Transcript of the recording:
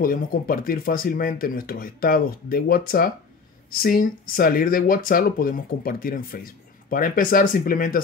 Podemos compartir fácilmente nuestros estados de WhatsApp sin salir de WhatsApp, lo podemos compartir en Facebook. Para empezar, simplemente